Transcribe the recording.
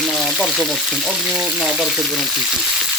Na bardzo mocnym ogniu, na bardzo gorącym tłuszczu.